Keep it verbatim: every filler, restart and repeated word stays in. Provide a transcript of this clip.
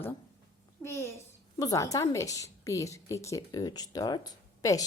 Bir. Bu zaten beş. bir, iki, üç, dört, beş.